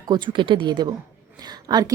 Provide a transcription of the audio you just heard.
কচু কেটে দিয়ে দেবো। আর।